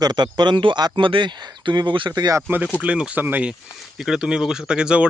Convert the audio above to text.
करतात, परंतु आतमध्ये तुम्ही बघू शकता की आतमध्ये कुठलंही नुकसान नाही आहे. इकडे तुम्ही बघू शकता की जवळ.